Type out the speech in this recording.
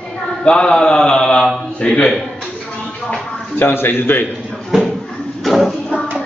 啦啦啦啦啦，谁对？这样谁是对的？